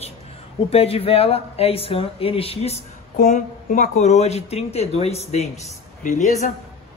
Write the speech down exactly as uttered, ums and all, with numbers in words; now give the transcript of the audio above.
O pé de vela é SRAM N X com uma coroa de trinta e dois dentes, beleza?